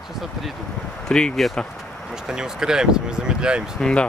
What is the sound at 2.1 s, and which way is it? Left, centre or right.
Speech, centre.